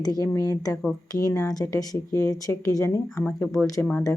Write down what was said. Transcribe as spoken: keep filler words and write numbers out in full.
এদিকে মেয়ের দেখো কী নাচ এটা শিখিয়েছে কি জানি, আমাকে বলছে মা দেখো।